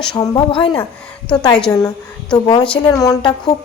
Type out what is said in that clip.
সম্ভব হয় না, তো তাই জন্য। তো বড় ছেলের মনটা খুব।